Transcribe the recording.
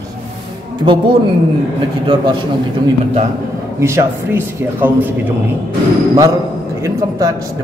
Kiba bun na ki dorbar shnong ki jong ngi mynta ngi shah freeze ki account ki jong ngi. Mar ka income tax.